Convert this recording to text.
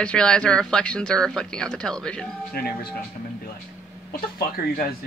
I just realized our reflections are reflecting off the television. Your neighbor's going to come in and be like, what the fuck are you guys doing?